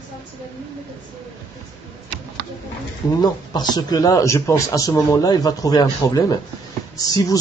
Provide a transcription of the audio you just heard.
Non, parce que là, je pense à ce moment-là, il va trouver un problème. Si vous